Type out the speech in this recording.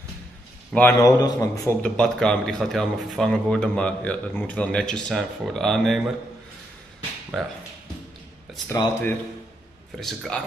Waar nodig, want bijvoorbeeld de badkamer die gaat helemaal vervangen worden, maar ja, dat moet wel netjes zijn voor de aannemer. Maar ja, het straalt weer. Frisse kamer.